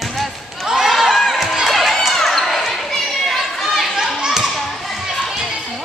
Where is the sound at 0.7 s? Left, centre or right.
Centre.